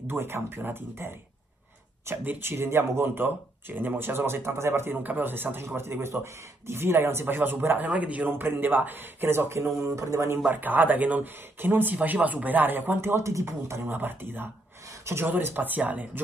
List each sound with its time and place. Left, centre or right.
0.1 s speech: right
2.2 s speech: right
5.0 s speech: right
8.3 s a man's voice: right
10.4 s speech: right
13.2 s a man's voice: right
13.8 s speech: right